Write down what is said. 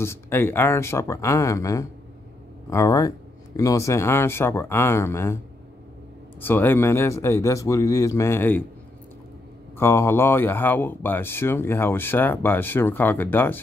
Hey, iron sharper iron, man. All right. You know what I'm saying? Iron sharper iron, man. So, hey, man, that's what it is, man. Hey, call Halal Yahweh by Hashem, Yahweh Shai, by Hashem Kakadash.